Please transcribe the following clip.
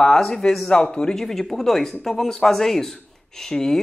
Base vezes altura e dividir por 2. Então vamos fazer isso. X